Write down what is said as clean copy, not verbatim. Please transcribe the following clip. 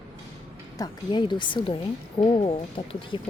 Так, я йду сюди. О, та тут є.